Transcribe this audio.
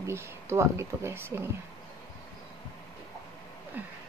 Lebih tua gitu guys ini ya.